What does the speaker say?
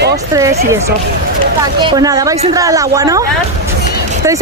Postres y eso. Pues nada, vais a entrar al agua, ¿no? ¿Estáis